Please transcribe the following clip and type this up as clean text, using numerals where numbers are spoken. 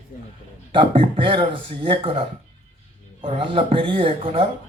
தம்பி பேரரசு இயக்குனர், ஒரு நல்ல பெரிய இயக்குனர்.